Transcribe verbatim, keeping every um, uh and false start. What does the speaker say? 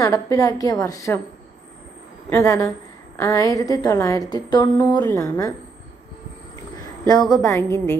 നടപ്പിലാക്കിയ വർഷം ഏതാണ്? ആയിരത്തി തൊള്ളായിരത്തി തൊണ്ണൂറിലാണ് ലോകബാങ്കിന്റെ.